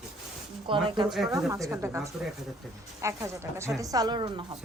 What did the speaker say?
গলায় কাজ করা, মাঝখানটা কাজ। মাত্র 1000 টাকা। 1000 টাকা, সাথে সালোয়ার ওড়না হবে।